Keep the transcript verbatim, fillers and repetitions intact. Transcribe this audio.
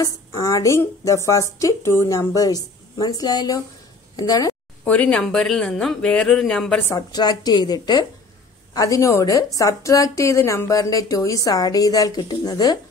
Adding the first two numbers. മനസ്സിലായല്ലോ എന്താണ്? ഒരു നമ്പറിൽ നിന്നും വേറൊരു നമ്പർ സബ്ട്രാക്ട് ചെയ്തിട്ട് അതിനോട് സബ്ട്രാക്ട് ചെയ്ത നമ്പറിന്റെ ട്വൈസ് ആഡ് ചെയ്താൽ കിട്ടുന്നത്.